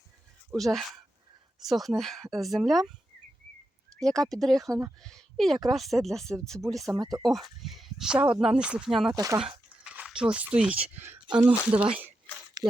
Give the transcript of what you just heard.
Уже сохне земля, яка підрихлена. І якраз це для цибулі саме то. О, ще одна неслухняна така чогось стоїть. А ну, давай.